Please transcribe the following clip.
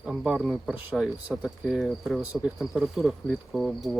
Амбарною паршею. Все-таки при високих температурах влітку буває.